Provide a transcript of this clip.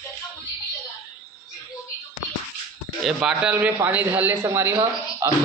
ये बाटल में पानी धर ले संगवारी हो। और।